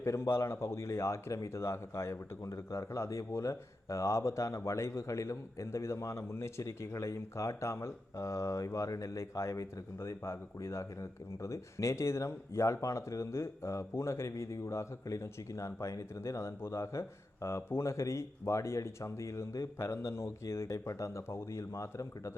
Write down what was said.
பெரும்பாலான பகுதிகளை ஆக்கிரமித்ததாக காய விட்டுக் கொண்டிருக்கிறார்கள். அதே போல ஆபத்தான வளைவுகளிலும் எந்தவிதமான முன்னெச்சரிக்கைகளையும் காட்டாமல் இவ்வாறு நெல்லை காய வைத்திருக்கின்றதை பார்க்கக்கூடியதாக இருக்கின்றது. நேற்றைய தினம் யாழ்ப்பாணத்திலிருந்து பூநகரி வீதியூடாக கிளிநொச்சிக்கு நான் பயணித்திருந்தேன். அதன் போதாக பூநகரி வாடியடி சந்தையிலிருந்து பரந்தன் நோக்கியது இடைப்பட்ட அந்த பகுதியில் மாத்திரம் கிட்டத்தட்ட